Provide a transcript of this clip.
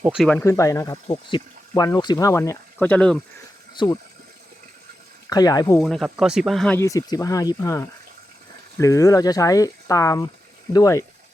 60 วันขึ้นไปนะครับ 60 วัน 65 วันเนี่ยก็จะเริ่ม สูตร ขยายภูนะครับ ก็15 5 20 15 25 หรือเราจะใช้ตามด้วย